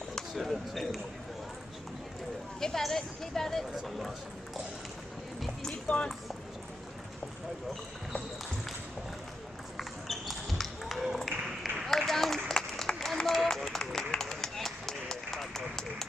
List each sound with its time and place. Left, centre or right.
0.1 s speech: centre
2.6 s speech: centre
5.9 s speech: left
9.8 s a sound: centre
11.2 s applause: centre